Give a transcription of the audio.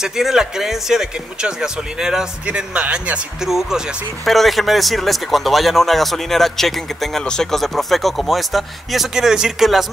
Se tiene la creencia de que en muchas gasolineras tienen mañas y trucos y así, pero déjenme decirles que cuando vayan a una gasolinera chequen que tengan los secos de Profeco como esta, y eso quiere decir que las